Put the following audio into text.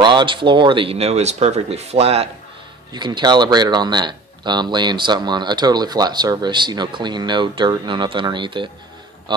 Garage floor that you know is perfectly flat, you can calibrate it on that. Laying something on a totally flat surface, you know, clean, no dirt, no nothing underneath it.